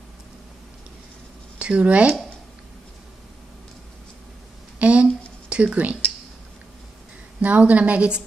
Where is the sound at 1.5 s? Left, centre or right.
Right.